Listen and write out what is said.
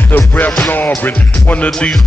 The Ralph Lauren, one of these.